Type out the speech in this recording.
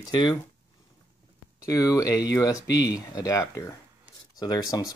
To a USB adapter. So there's some